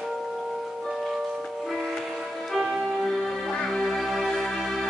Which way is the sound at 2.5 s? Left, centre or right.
Centre.